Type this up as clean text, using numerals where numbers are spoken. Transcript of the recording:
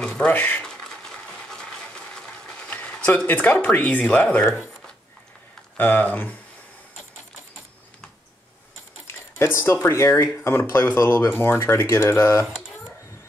The brush. So it's got a pretty easy lather. It's still pretty airy. I'm going to play with it a little bit more and try to get it.